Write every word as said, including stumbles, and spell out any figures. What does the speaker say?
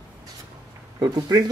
So to print